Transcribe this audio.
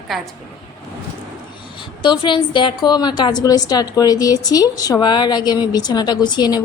কাজগুলো। তো ফ্রেন্ডস দেখো, আমার কাজগুলো স্টার্ট করে দিয়েছি। সবার আগে আমি বিছানাটা গুছিয়ে নেব।